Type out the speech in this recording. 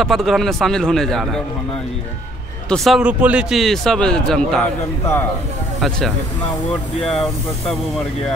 शपथ ग्रहण में शामिल होने जा रहा है। होना ही है। तो सब रुपौली की सब जनता। जनता। अच्छा, जितना वोट दिया है उनको सब उमड़ गया।